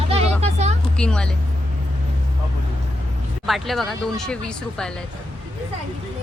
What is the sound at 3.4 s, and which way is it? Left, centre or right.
Speech, centre.